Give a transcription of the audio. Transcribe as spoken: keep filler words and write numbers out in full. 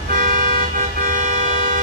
(no speech)